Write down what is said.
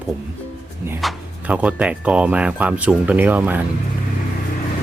ผม เนี่ยเขาก็แตกกอมาความสูงตัวนี้ประมาณ